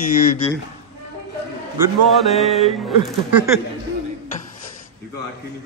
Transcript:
Good morning.